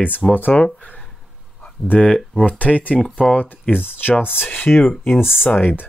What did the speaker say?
Motor. The rotating part is just here inside.